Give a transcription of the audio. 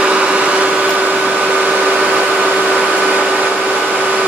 (no speech)